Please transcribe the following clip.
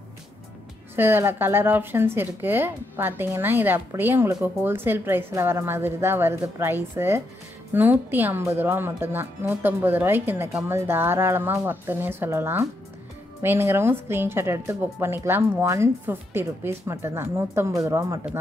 So இதில் colour options இருக்குது. பார்த்தீங்கன்னா இது அப்படியே உங்களுக்கு ஹோல்சேல் ப்ரைஸில் வர மாதிரி தான் வருது. ப்ரைஸு 150 ரூபா மட்டும்தான். 150 ரூபாய்க்கு இந்த கம்மல் தாராளமாக ஒர்த்துன்னே சொல்லலாம். வேணுங்கிறவங்க ஸ்க்ரீன்ஷாட் எடுத்து புக் பண்ணிக்கலாம். 150 ருபீஸ் மட்டும்தான், 150 ரூபா மட்டும்தான்.